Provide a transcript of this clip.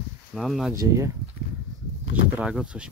Mam nadzieję, że Drago coś